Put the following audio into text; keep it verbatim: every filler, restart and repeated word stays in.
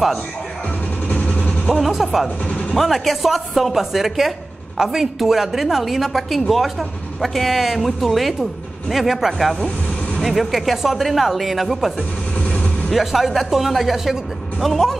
Safado. Corra não, safado. Mano, aqui é só ação, parceiro. Aqui é aventura, adrenalina pra quem gosta, pra quem é muito lento, nem venha pra cá, viu? Nem venha, porque aqui é só adrenalina, viu, parceiro? Eu já saio detonando, já chego... Não, não morro.